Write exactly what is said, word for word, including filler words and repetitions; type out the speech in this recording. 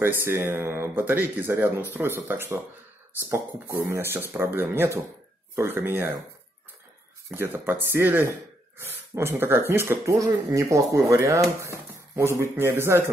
Прессе батарейки, зарядное устройство, так что с покупкой у меня сейчас проблем нету, только меняю. Где-то подсели. Ну, в общем, такая книжка тоже неплохой вариант. Может быть, не обязательно.